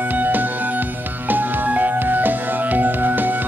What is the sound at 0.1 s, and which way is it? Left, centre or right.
Music, right.